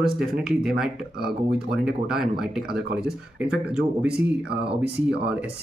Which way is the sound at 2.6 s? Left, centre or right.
Right.